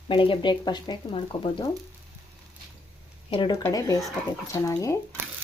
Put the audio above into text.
ಬೆಳಗ್ಗೆ ಬ್ರೇಕ್ಫಾಸ್ಟ್ ಬೇಕು ಮಾಡ್ಕೋಬೋದು. ಎರಡು ಕಡೆ ಬೇಯಿಸ್ಕೋಬೇಕು ಚೆನ್ನಾಗಿ.